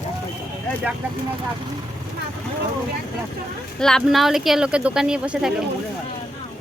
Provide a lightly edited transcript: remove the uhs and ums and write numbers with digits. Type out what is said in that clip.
লাভ না হলে কি আর লোকে দোকান নিয়ে বসে থাকে?